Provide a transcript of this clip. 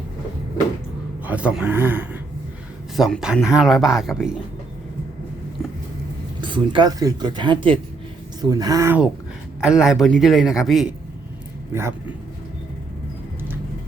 ขอ2,500 2,500 บาทครับพี่ 094757056 add ไลน์เบอร์นี้ได้เลยนะครับพี่ นะครับ